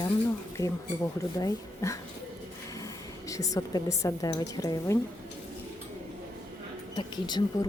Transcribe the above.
Темно, крім двох людей. 659 гривень. Такий джемпер.